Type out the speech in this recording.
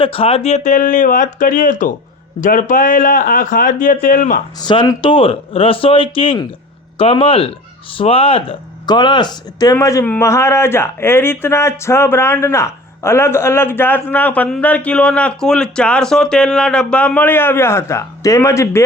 ખાદ્ય તેલની વાત કરીએ તો ઝડપાયેલા આ ખાદ્ય તેલમાં સંતૂર, રસોઈ કિંગ, કમલ, સ્વાદ, કળશ તેમજ મહારાજા એ રીતના છ બ્રાન્ડના અલગ અલગ જાતના 15 કિલોના કુલ 400 તેલના ડબ્બા મળી આવ્યા હતા. તેમજ બે.